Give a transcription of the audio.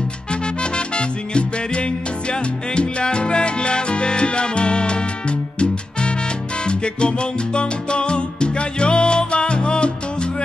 Sin experiencia en las reglas del amor, que como un tonto cayó bajo tus